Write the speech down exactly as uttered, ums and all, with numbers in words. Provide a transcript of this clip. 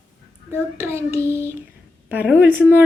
Doctor aunty. പറ കുൽസുമോളെ.